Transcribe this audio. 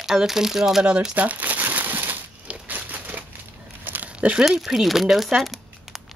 Elephant and all that other stuff. This really pretty window set.